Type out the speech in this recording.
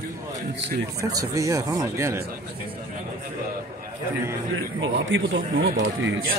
Let's see. If that's a VF, I don't get it. A lot of people don't know about these.